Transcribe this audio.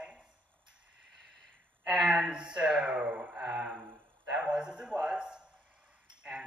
And so that was as it was. And